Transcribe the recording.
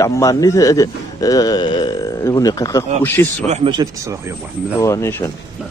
Ɛemmar-nni, wenni kulci ṣṣbeḥ. Ṣṣbeḥ maca tekkseɣ a xuya Muḥemmed. Wah, nican.